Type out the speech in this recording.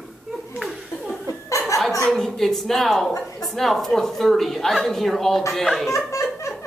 It's now 4:30. I've been here all day.